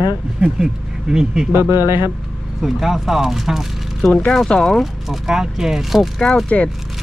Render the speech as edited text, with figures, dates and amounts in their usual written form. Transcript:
มี เบอร์อะไรครับ 092ครับ 092 697 697